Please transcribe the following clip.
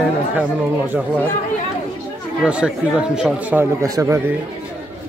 Ilə təmin olunacaqlar. Bura 866 saylı qəsəbədir.